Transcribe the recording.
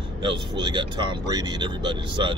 That was before they got Tom Brady and everybody decided